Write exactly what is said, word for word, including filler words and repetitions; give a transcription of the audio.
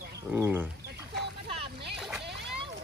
อืม โทรมาถามแม่อีกแล้ว